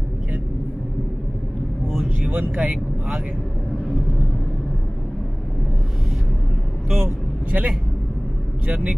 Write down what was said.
खैर वो जीवन का एक भाग है। तो चले जर्नी।